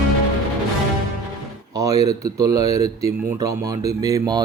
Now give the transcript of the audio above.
1903ஆம் ஆண்டு மே.